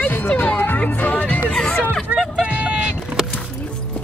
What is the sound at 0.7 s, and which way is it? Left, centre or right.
Music, left.